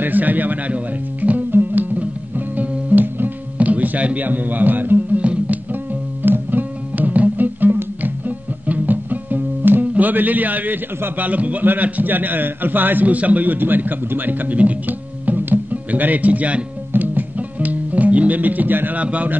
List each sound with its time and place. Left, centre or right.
0.0 s a man's voice: right
1.5 s music: right
5.2 s music: right
6.2 s music: right
11.1 s a man's voice: right
16.9 s music: right